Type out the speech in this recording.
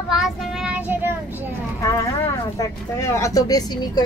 Znamená, že dobře. Aha, tak to jo. A tobě, Simíko,